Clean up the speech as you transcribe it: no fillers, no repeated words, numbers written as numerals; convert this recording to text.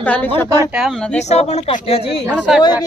बन काटा हमने, ईसा बन काटा जी। कोई भी।